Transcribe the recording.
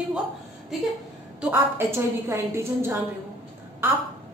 हुआ, ठीक है। तो आप HIV का एंटीजन जान रहे हो, आप।